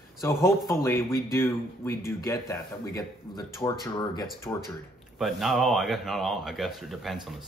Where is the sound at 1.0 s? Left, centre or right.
Left.